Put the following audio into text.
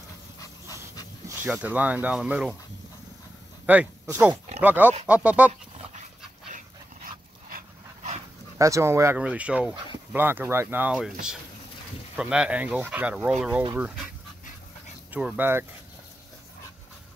She got the line down the middle. Hey, let's go. Blanca, up, up, up, up. That's the only way I can really show Blanca right now is from that angle. Got to roll her over to her back.